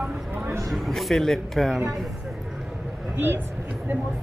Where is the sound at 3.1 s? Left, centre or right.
Right.